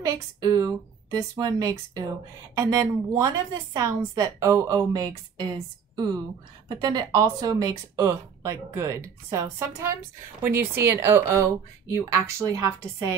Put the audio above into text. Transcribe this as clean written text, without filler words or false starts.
Makes oo, this one makes oo, and then one of the sounds that OO makes is oo, but then it also makes like good. So sometimes when you see an OO, you actually have to say